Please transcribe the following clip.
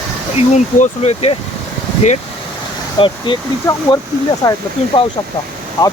येऊन पोहोचलोय ते थेट टेकडीच्या वर किल्ल्या साईडला तुम्ही पाहू शकता.